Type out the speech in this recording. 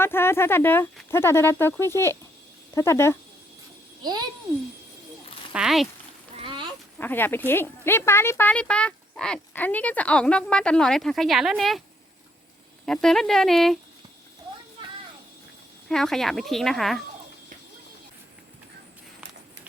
เธอตัดเด้อเธอตัดเด้อเธอคุยขี้ เธอตัดเด้อ ไป เอาขยะไปทิ้งรีบปารีบปารีบปาอันนี้ก็จะออกนอกบ้านตลอดเลยถังขยะแล้วเนี่ยอย่าเตือนแล้วเดินเนี่ย ให้เอาขยะไปทิ้งนะคะ